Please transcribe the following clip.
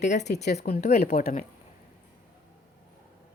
నీట్గా స్టిచ్ చేసుకుంటూ వెళ్ళిపోవటమే.